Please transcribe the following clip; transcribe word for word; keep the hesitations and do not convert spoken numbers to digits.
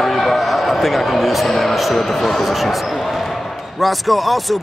But I think I can do some damage too at the four positions. Roscoe also.